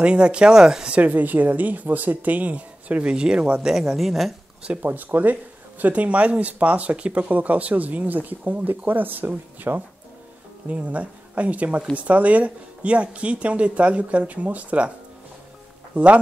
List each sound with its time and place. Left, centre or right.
0.0 s speech: right
0.9 s speech: right
3.6 s speech: centre
4.8 s speech: right
15.9 s speech: right